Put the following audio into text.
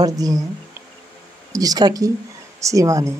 भर दिए हैं, जिसका की सीमा नहीं।